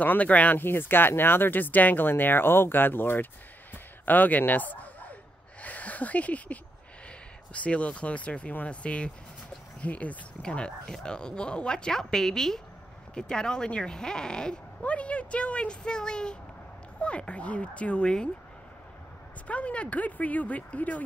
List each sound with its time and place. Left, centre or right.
0.0 s speech: left
3.7 s a sound: left
5.6 s speech: left
19.4 s speech: left